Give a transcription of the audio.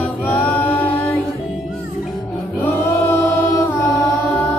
Aloha.